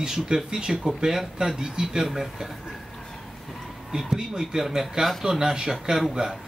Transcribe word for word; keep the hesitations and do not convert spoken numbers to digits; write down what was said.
Di superficie coperta di ipermercati. Il primo ipermercato nasce a Carugate.